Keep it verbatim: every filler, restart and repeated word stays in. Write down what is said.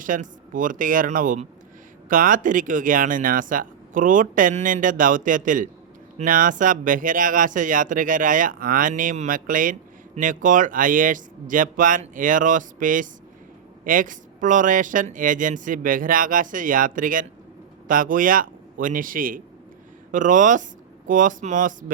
പൂർത്തീകരണവും കാത്തിരിക്കുകയാണ് NASA. Crew ടെന്നിന്റെ ദൗത്യത്തിൽ NASA ബഹിരാകാശ യാത്രികരായ Anne McClain, Nicole Ayers, Japan Aerospace Exploration Agency ബഹിരാകാശ യാത്രികൻ തകുയ ഒനിഷി, റോസ്കോസ്മോസ്.